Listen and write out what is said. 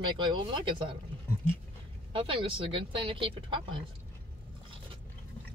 Make like little nuggets out of them. I think this is a good thing to keep at Croplands.